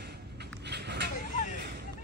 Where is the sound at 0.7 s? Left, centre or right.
Right.